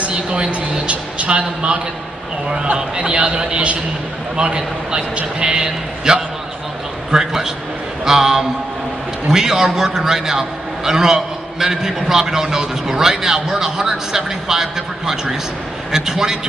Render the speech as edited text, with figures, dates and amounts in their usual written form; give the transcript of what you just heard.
See you going to the China market or any other Asian market like Japan, Taiwan, or Hong Kong? Great question. We are working right now. I don't know, many people probably don't know this, but right now we're in 175 different countries and 22